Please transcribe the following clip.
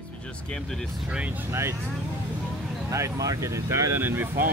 We just came to this strange night market in Thailand and we found